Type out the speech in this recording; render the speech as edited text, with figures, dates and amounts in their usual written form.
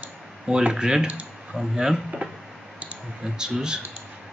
Weld grade from here you can choose.